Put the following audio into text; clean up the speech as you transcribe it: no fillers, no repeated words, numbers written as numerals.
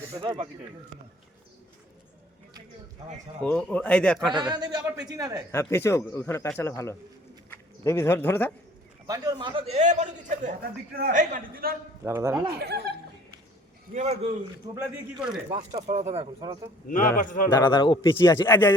ও এই দেখ কাঁটাটা। আবার পেঁচি না দেয়। হ্যাঁ, পেঁচোক, ওখানে পেঁচালে ভালো। দেখবি, ধরে ধরে থাক। বান্টি ওর মাথা এ বান্টি তুই ছেড়ে দে। এই বান্টি তুই ধর। দাঁড়া দাঁড়া। তুমি আবার টোপলা দিয়ে কি করবে? বাসটা সরাতে হবে এখন, সরাতে। না, দাঁড়া দাঁড়া, ও পেঁচিয়ে আছে। এই দেখ।